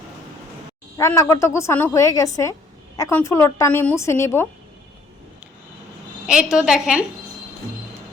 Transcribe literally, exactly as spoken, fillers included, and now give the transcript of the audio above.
রান্নাঘর তো গুছানো হয়ে গেছে, এখন ফ্লোরটা আমি মুছে নিব। এই তো দেখেন।